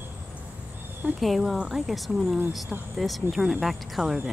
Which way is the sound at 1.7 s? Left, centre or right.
Centre.